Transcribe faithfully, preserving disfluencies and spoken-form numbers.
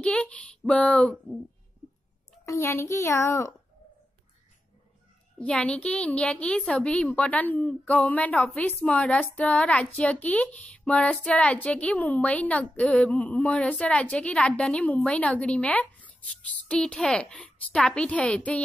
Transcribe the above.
कि यानी कि यानी कि इंडिया की सभी important government office Maharashtra राज्य की महाराष्ट्र राज्य की मुंबई नग महाराष्ट्र राज्य की राजधानी मुंबई नगरी में स्थित है, स्थापित है। तो।